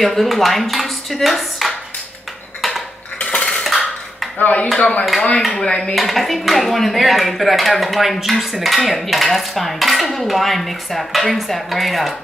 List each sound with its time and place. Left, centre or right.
0.0 s speech: centre
3.2 s cutlery: left
3.6 s dishes: centre
4.4 s speech: left
4.7 s speech: left
5.6 s dishes: centre
5.9 s speech: centre